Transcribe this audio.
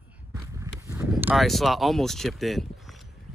All right, so I almost chipped in.